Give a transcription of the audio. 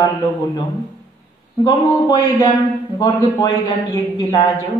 Allo bulum, gomu poigam, gorgi poigam yik bilaju.